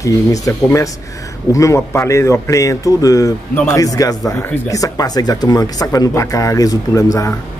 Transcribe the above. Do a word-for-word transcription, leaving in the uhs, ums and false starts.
Ministè Komès, ou menm w ap pale, w ap plenyen tou de kriz gaz la. Ki sa k pase egzakteman? Ki sa k fè nou pa ka rezoud pwoblèm sa?